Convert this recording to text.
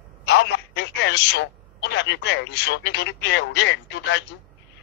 Àwọn máa ń tẹ̀ ń sọ, ó dàbí pé ẹ̀rí sọ nítorí pé ẹ ò rí ẹ̀rí tó dájú.